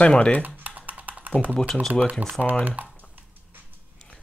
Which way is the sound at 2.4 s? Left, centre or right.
Centre.